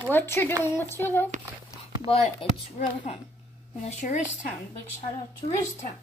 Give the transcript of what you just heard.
What you're doing with your life, but it's really fun. Unless you're Riztown. Big shout out to Riztown.